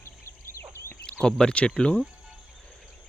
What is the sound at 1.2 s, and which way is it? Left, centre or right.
Speech, centre.